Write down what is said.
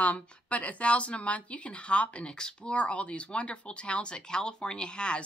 But $1,000 a month, you can hop and explore all these wonderful towns that California has.